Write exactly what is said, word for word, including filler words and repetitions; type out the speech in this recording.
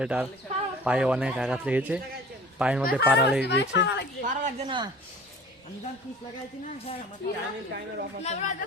এটার পায়ে অনেক আঘাত লেগেছে, পায়ের মধ্যে পাড়া লেগে গিয়েছে। পারা লাগছে না, আমি যখন পিস লাগাইছি না, হ্যাঁ।